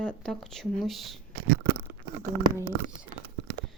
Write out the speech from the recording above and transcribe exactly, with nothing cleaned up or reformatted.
Так чомусь думається.